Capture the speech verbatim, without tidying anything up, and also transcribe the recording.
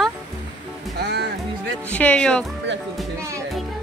Ha, hizmet Şey yok. Bırakılmış işte.